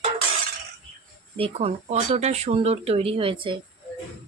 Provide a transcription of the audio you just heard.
দেখুন কতটা সুন্দর তৈরি হয়েছে।